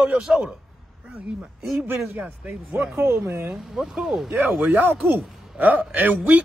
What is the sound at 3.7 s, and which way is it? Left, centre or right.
Speech, centre.